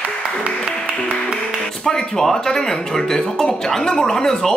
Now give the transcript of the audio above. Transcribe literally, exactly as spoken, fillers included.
스파게티와 짜장면 절대 섞어 먹지 않는 걸로 하면서.